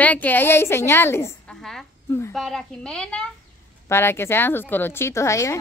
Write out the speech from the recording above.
Ve que ahí hay señales. Ajá. Para Jimena. Para que sean sus colochitos ahí, ¿ve?